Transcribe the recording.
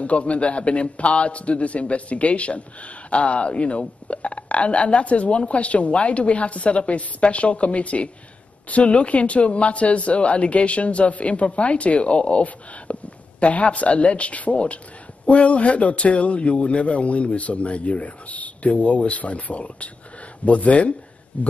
Government that have been empowered to do this investigation. And that is one question. Why do we have to set up a special committee to look into matters or allegations of impropriety or of perhaps alleged fraud? Well, head or tail, you will never win with some Nigerians. They will always find fault. But then,